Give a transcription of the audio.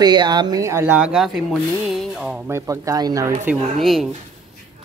Si aming alaga, si Muning. Oh, may pagkain na rin si Muning.